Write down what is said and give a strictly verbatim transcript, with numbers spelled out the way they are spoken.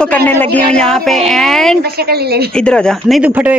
करने लगी हूँ यहाँ पे एंड इधर आ जा, नहीं तू फटवे।